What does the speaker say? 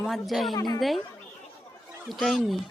আমার যা এনে দেয় সেটাই নিই।